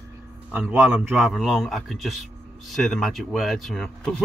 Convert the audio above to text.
And while I'm driving along, I can just say the magic words, you know.